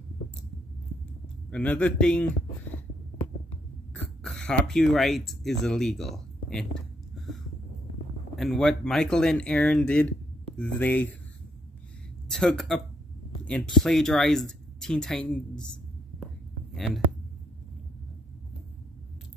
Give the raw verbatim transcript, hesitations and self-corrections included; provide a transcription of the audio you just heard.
Another thing, c- copyright is illegal. And, and what Michael and Aaron did, they took up and plagiarized Teen Titans, and